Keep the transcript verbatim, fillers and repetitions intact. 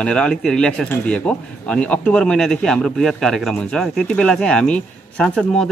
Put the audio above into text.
भनेर अलिकति रिल्याक्सेसन दिएको। अनि अक्टोबर महिनादेखि हाम्रो बृहत कार्यक्रम हुन्छ। त्यति बेला चाहिँ हामी सांसद महोदय।